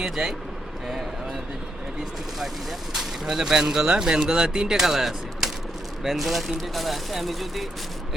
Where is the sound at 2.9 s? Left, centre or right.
Centre.